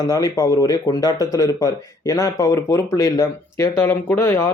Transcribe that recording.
இருந்தாலும் இப்போ அவர் ஒரே கொண்டாட்டத்தில் இருப்பார். ஏன்னா இப்போ அவர் பொறுப்பில் இல்லை. கேட்டாலும் கூட யாரும்.